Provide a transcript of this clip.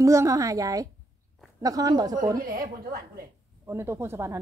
เมืองเฮาหายาย นครบ่ สกล นี่แหละ โพนสวรรค์พู้นแหละ โอ้ ในตัวโพนสวรรค์